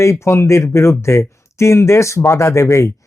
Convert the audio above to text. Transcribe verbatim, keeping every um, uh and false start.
এই ফন্দির বিরুদ্ধে। তিন দেশ বাধা দেবেই।